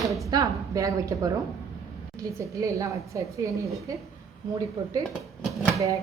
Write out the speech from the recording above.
வச்சு தான் வேக வைக்க போகிறோம். இட்லி சட்டியில் எல்லாம் வச்சாச்சு. இனி இதுக்கு மூடி போட்டு வேக.